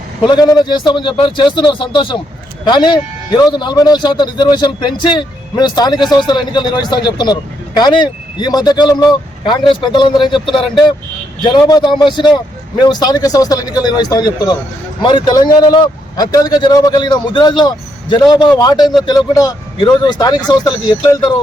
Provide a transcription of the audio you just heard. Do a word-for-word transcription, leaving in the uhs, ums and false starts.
కులగణన చేస్తామని చెప్పారు, చేస్తున్నారు, సంతోషం. కానీ ఈరోజు నలభై నాలుగు శాతం రిజర్వేషన్ పెంచి మేము స్థానిక సంస్థల ఎన్నికలు నిర్వహిస్తామని చెప్తున్నారు. కానీ ఈ మధ్యకాలంలో కాంగ్రెస్ పెద్దలందరూ ఏం చెప్తున్నారంటే, జనాభా దామాషిన మేము స్థానిక సంస్థల ఎన్నికలు నిర్వహిస్తామని చెప్తున్నారు. మరి తెలంగాణలో అత్యధిక జనాభా కలిగిన ముదిరాజుల జనాభా వాటైందో తెలియకుండా ఈరోజు స్థానిక సంస్థలకి ఎట్లా వెళ్తారో?